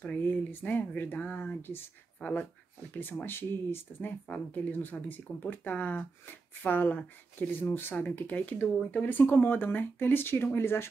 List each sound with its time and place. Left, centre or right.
0.0 s speech: left